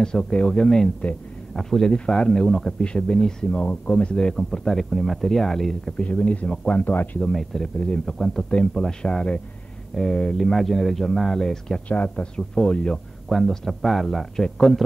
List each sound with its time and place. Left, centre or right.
0.0 s speech: centre
3.6 s speech: left; by 5.9 s centre
5.9 s speech: left
7.2 s speech: centre
8.5 s speech: centre
11.9 s speech: left
13.3 s speech: centre